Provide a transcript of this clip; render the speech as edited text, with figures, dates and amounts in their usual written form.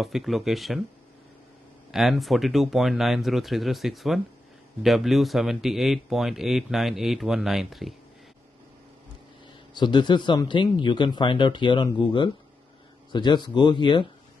Location N 42.903061, W 78.898193. So this is something you can find out here on Google. So just go here.